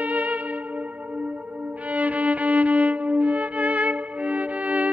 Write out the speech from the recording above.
(no speech)